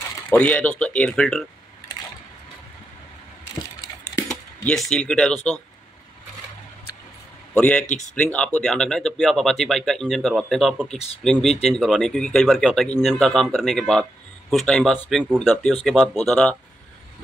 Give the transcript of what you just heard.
और ये है दोस्तों एयर फिल्टर, ये सील किट है दोस्तों। और यह है किक स्प्रिंग। आपको ध्यान रखना है जब भी आप अपाची बाइक का इंजन करवाते हैं तो आपको किक स्प्रिंग भी चेंज करवानी है, क्योंकि कई बार क्या होता है कि इंजन का काम करने के बाद कुछ टाइम बाद स्प्रिंग टूट जाती है, उसके बाद बहुत ज़्यादा।